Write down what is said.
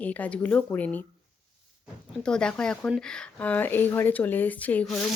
এই কাজগুলোও করে নিই। তো দেখো এখন এই ঘরে চলে এসেছি, এই ঘরেও।